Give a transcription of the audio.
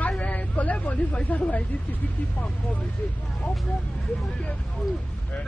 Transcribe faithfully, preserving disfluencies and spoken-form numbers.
Carry collect money for inside my this thing, fifty pound come again. Omo, the market full.